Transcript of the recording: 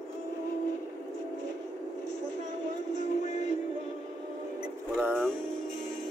Hola.